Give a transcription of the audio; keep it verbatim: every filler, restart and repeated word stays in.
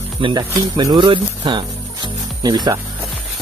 Mendaki, menurun, ha, ini bisa.